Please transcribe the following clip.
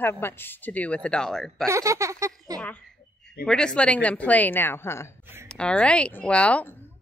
Have much to do with a dollar, but Yeah. We're just letting them play now, huh? All right. Well,